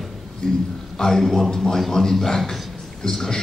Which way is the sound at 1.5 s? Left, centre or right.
Centre.